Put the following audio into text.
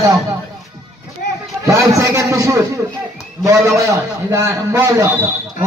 5 seconds to shoot. Molo ngayon. Molo.